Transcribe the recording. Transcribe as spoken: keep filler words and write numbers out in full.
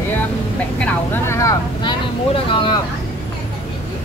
Bẹt cái đầu nó không? Nó, nó muối nó ngon không?